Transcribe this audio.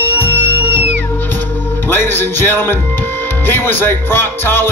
Ladies and gentlemen, he was a proctologist.